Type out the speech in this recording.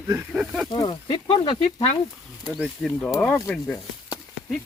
เออ10 คนกับ10 ถัง ไม่ได้กินดอกเป็นแบบ 10